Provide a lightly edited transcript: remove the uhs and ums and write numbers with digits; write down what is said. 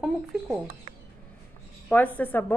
Como que ficou. Pode ser sabor.